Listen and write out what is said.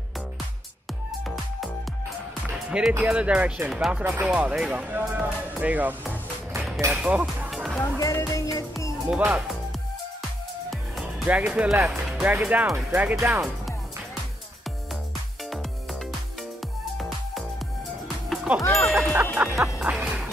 Hit it the other direction. Bounce it off the wall. There you go. There you go. Careful. Don't get it in your teeth. Move up. Drag it to the left. Drag it down. Drag it down. Oh.